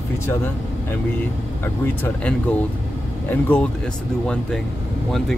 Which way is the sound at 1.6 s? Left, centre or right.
Centre.